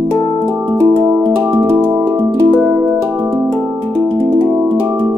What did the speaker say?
(no speech)